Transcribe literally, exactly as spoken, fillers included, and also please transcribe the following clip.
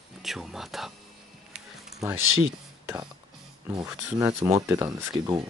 今日また前シータの普通のやつ持ってたんですけど。